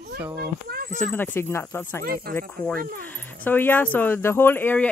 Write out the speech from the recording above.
So, this is nagsignal sa record. So yeah, so the whole area.